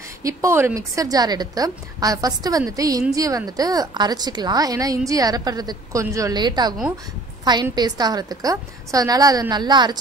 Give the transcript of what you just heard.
இப்போ ஒரு mixer jar எடுத்து ஃபஸ்ட்டு வந்துட்டு இஞ்சியை வந்துட்டு அரைச்சிக்கலாம். ஏன்னா இஞ்சி அரைப்படுறதுக்கு கொஞ்சம் லேட் ஆகும் ஃபைன் பேஸ்ட் ஆகிறதுக்கு. ஸோ அதனால் அதை நல்லா அரைச்சி.